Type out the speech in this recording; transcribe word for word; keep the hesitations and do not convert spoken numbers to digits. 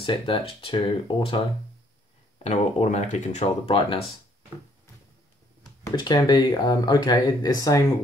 Set that to auto, and it will automatically control the brightness, which can be um, okay. It's the same.